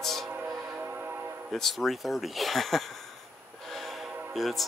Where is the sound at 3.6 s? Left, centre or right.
Centre.